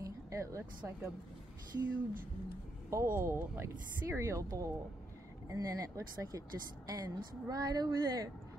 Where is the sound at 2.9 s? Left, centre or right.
Right.